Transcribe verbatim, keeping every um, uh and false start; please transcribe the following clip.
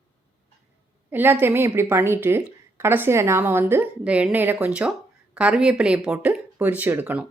எல்லாத்தையுமே இப்படி பண்ணிவிட்டு கடைசியில் நாம் வந்து இந்த எண்ணெயில் கொஞ்சம் கருவேப்பிலையை போட்டு பொரித்து எடுக்கணும்.